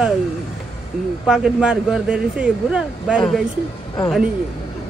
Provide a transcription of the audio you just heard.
पाकेटमार गर्दै रहेछ यो बुढा बाहिर गएपछि। अनि।